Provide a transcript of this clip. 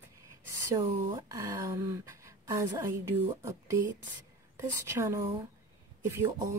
So as I do update this channel, if you